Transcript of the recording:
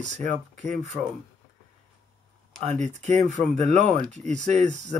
His help came from. And it came from the Lord. It says, the